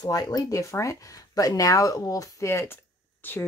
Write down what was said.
Slightly different, but now it will fit to